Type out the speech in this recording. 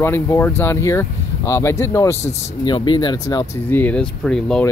Running boards on here. I did notice it's, you know, being that it's an LTZ, it is pretty loaded.